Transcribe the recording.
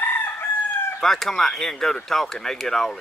If I come out here and go to talking, they get all